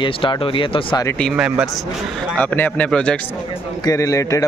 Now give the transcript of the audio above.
ये स्टार्ट हो रही है तो सारे टीम मेंबर्स अपने अपने प्रोजेक्ट्स के रिलेटेड।